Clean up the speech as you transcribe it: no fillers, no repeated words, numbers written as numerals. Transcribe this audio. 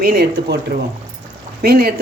மீன் எடுத்து போட்டுருவோம். மீன் எடுத்து.